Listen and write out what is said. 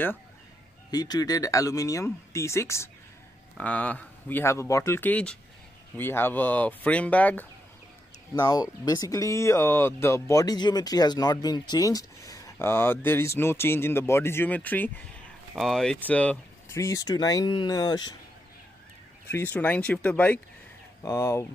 Heat treated aluminium T6. We have a bottle cage, we have a frame bag. Now basically the body geometry has not been changed. There is no change in the body geometry. It's a 3:9 shifter bike.